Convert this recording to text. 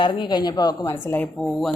ഇറങ്ങിക്കഴിഞ്ഞപ്പോൾ അവൾക്ക് മനസ്സിലായി പോവുക.